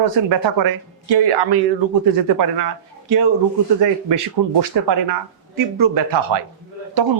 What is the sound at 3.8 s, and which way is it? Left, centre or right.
Speech, right.